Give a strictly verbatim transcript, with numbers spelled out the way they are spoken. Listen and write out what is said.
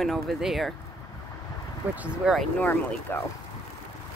Over there, which is where I normally go.